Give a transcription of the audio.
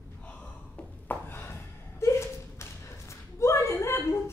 Ты болен, Эдмунд.